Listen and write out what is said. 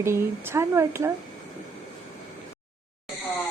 आणि छान वाटलं.